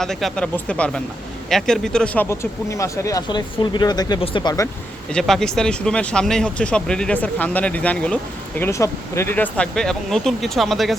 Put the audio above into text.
দেখলে আপনারা বুঝতে পারবেন না। একের ভিতরে সব হচ্ছে পূর্ণিমা শাড়ি। আসলে ফুল ভিডিওটা দেখলে বুঝতে পারবেন। এই যে পাকিস্তানি শোরুমের সামনেই হচ্ছে সব রেডি ড্রেসের খানদানের ডিজাইনগুলো, এগুলো সব রেডি ড্রেস থাকবে এবং নতুন কিছু আমাদের কাছে।